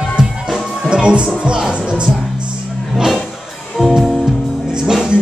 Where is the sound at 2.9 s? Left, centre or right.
Centre.